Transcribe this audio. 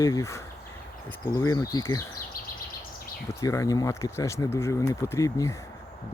Вивів десь половину тільки, бо ті ранні матки теж не дуже вони потрібні.